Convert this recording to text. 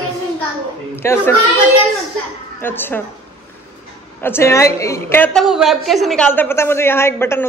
कैसे? अच्छा अच्छा, यहाँ कहता वो वेब कैसे निकालता है पता है मुझे, यहाँ एक बटन।